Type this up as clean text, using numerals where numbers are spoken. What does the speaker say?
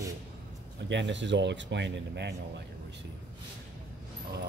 Again, this is all explained in the manual that you receive.